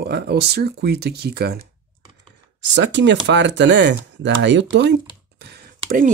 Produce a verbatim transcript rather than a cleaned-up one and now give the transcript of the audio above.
O circuito aqui, cara. Só que me farta, né? Daí eu tô em Premiere.